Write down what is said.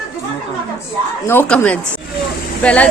No comments.